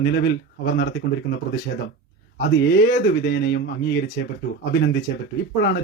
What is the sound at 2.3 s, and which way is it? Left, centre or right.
Speech, left.